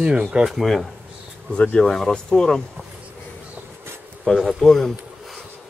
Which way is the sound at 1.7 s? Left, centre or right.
Centre.